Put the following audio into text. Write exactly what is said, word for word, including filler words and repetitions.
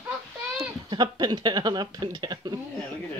Up and down, up and down. Yeah, look at it.